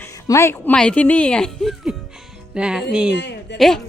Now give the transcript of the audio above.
ไม่ใหม่ที่นี่ไง นะนี่ เอ๊ะ